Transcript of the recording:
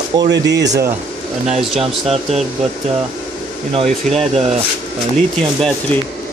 Already is a nice jump starter, but you know, if it had a lithium battery,